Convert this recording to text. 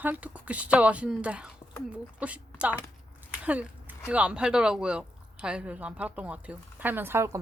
하이트 쿠키 진짜 맛있는데 먹고 싶다. 이거 안 팔더라고요. 다이소에서 안 팔았던 것 같아요. 팔면 사올 겁니다.